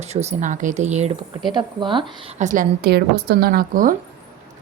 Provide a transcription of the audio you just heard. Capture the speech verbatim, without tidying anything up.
చూసి నాకైతే ఏడుపు ఒక్కటే తక్కువ, అసలు ఎంత ఏడుపు వస్తుందో నాకు.